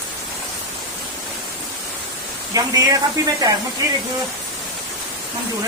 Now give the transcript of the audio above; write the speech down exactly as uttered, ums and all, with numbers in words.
ยังดีนะครับที่ไม่แตกเมื่อกี้นี่คือ มันอยู่ใน